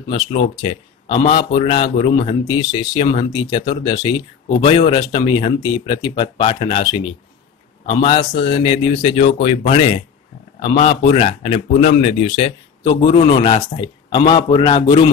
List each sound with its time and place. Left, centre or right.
0.1 s speech: left